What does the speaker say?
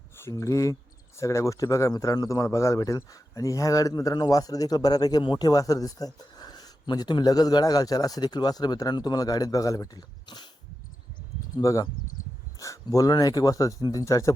शिंगडी, सगळ्या गोष्टी बघा मित्रांनो, तुम्हाला बघायला भेटेल. आणि ह्या गाडीत मित्रांनो वासरं देखील बऱ्यापैकी मोठे वासरं दिसतात, म्हणजे तुम्ही लगेच गडा घालशाल असे देखील वासरं मित्रांनो तुम्हाला गाडीत बघायला भेटेल. बघा, बोललो नाही, एक एक वाजता तीन तीन चार चार.